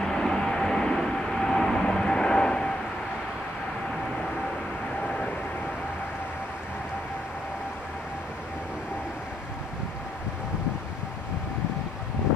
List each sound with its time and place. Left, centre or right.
0.0 s vehicle: centre
5.0 s vehicle: centre